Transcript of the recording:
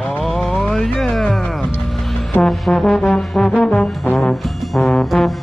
Oh yeah.